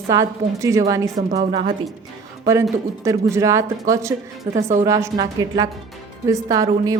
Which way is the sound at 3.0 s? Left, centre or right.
Centre.